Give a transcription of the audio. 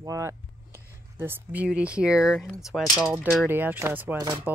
Watt. This beauty here, that's why it's all dirty. Actually, that's why the